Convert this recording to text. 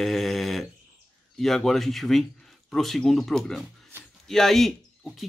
E agora a gente vem pro segundo programa. E aí, o que